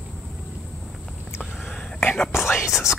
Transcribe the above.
And the place is